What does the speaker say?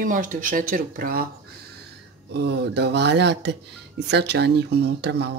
Vi možete u šećer u prahu da valjate i sad ću ja njih unutra malo.